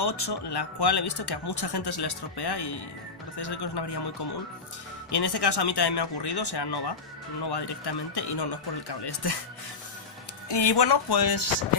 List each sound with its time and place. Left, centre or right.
0.3 s speech: left
10.5 s speech: left